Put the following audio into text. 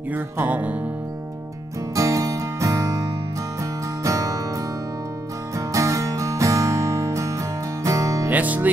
You're home. Let's